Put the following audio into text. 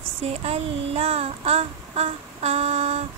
से अल्लाह आ आ आ।